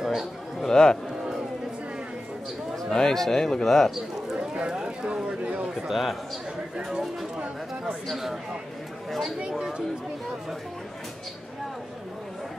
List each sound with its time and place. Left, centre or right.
0.0 s a sound: centre
0.6 s music: centre
2.7 s a man's voice: centre
3.9 s a sound: centre
4.6 s speech: centre
5.9 s speech: centre
9.4 s speech: centre